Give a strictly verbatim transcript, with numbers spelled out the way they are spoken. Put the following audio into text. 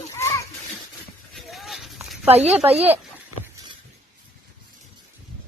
പയ്യെ പയ്യെ.